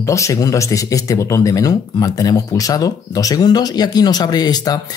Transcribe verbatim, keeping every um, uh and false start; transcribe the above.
Dos segundos este, este botón de menú, mantenemos pulsado dos segundos y aquí nos abre esta